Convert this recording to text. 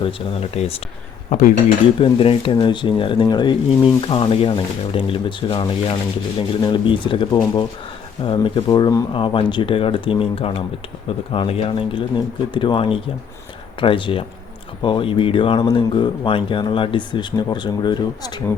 വെച്ചാൽ നല്ല ടേസ്റ്റ്. അപ്പോൾ ഈ വീഡിയോ ഇപ്പോൾ എന്തിനായിട്ടെന്ന് വെച്ച് കഴിഞ്ഞാൽ, നിങ്ങൾ ഈ മീൻ കാണുകയാണെങ്കിൽ, എവിടെയെങ്കിലും വെച്ച് കാണുകയാണെങ്കിൽ, അല്ലെങ്കിൽ നിങ്ങൾ ബീച്ചിലൊക്കെ പോകുമ്പോൾ മിക്കപ്പോഴും ആ വഞ്ചിയുടെയൊക്കെ അടുത്ത് ഈ മീൻ കാണാൻ പറ്റും. അപ്പോൾ അത് കാണുകയാണെങ്കിൽ നിങ്ങൾക്ക് ഇത്തിരി വാങ്ങിക്കാം, ട്രൈ ചെയ്യാം. അപ്പോൾ ഈ വീഡിയോ കാണുമ്പോൾ നിങ്ങൾക്ക് വാങ്ങിക്കാനുള്ള ആ ഡിസിഷന് കുറച്ചും കൂടി ഒരു സ്ട്രെങ്ത്.